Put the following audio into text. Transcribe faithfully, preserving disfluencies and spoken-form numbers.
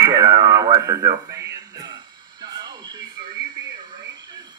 Shit, I don't know what to do.